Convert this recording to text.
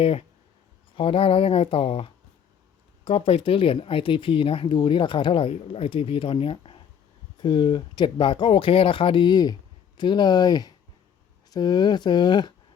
พอได้แล้วยังไงต่อ ก็ไปซื้อเหรียญ ICP นะ ดูที่ราคาเท่าไหร่ ICP ตอนเนี้ย คือ7 บาทก็โอเค ราคาดี ซื้อเลย ซื้อซื้อ